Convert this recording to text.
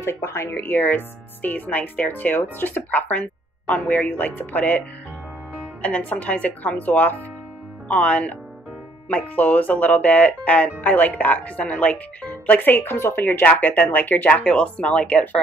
Like behind your ears, stays nice there too. It's just a preference on where you like to put it. And then sometimes it comes off on my clothes a little bit, and I like that because then like say it comes off on your jacket, then like your jacket will smell like it for